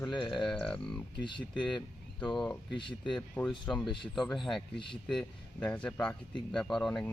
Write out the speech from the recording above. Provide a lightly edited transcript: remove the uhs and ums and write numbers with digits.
আসলে কৃষিতে পরিশ্রম বেশি, তবে হ্যাঁ, কৃষিতে দেখা যায় প্রাকৃতিক ব্যাপার অনেক।